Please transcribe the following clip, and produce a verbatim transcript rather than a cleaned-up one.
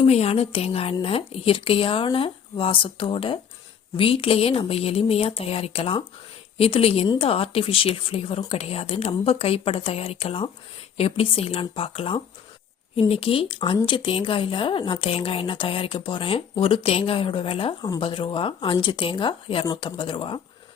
எளிமையான தேங்காய் எண்ணெய் இயற்கையான வாசத்தோட வீட்டிலையே நம்ம எளிமையாக தயாரிக்கலாம். இதில் எந்த ஆர்டிஃபிஷியல் ஃப்ளேவரும் கிடையாது. நம்ம கைப்பட தயாரிக்கலாம். எப்படி செய்யலான்னு பார்க்கலாம். இன்றைக்கி அஞ்சு தேங்காயில் நான் தேங்காய் எண்ணெய் தயாரிக்க போகிறேன். ஒரு தேங்காயோட விலை ஐம்பது ரூபா. அஞ்சு தேங்காய் இரநூத்தம்பது ரூபா.